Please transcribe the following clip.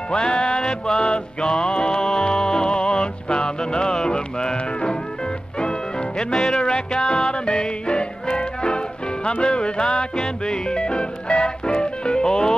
When it was gone, she found another man. It made a wreck out of me. I'm blue as I can be. Oh.